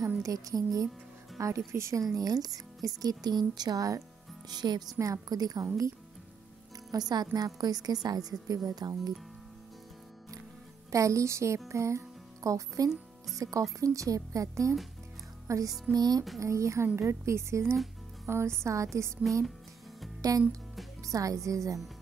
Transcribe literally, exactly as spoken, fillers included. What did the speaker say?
हम देखेंगे artificial nails. इसकी तीन चार शेप्स मैं आपको दिखाऊंगी और साथ में आपको इसके साइजेस भी बताऊंगी। पहली शेप है कॉफिन, इसे कॉफिन शेप कहते हैं और इसमें ये हंड्रेड पीसेस हैं और साथ इसमें टेन साइजेस हैं।